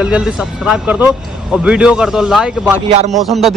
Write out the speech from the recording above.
जल्दी जल्दी सब्सक्राइब कर दो और वीडियो कर दो लाइक। बाकी यार मौसम तो।